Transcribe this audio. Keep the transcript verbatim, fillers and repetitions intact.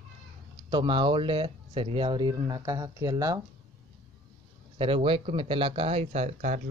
Toma doble sería abrir una caja aquí al lado, hacer el hueco y meter la caja y sacar.